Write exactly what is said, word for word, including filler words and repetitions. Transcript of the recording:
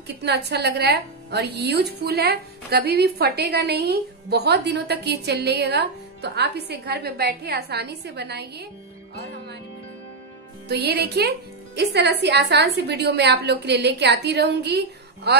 कितना अच्छा लग रहा है और यूजफुल है, कभी भी फटेगा नहीं, बहुत दिनों तक ये चलेगा। तो आप इसे घर में बैठे आसानी से बनाइए। और हमारे वीडियो तो ये देखिए, इस तरह से आसान सी वीडियो मैं आप लोग के लिए लेके आती रहूंगी। और।